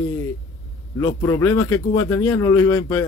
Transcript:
Los problemas que Cuba tenía no los iba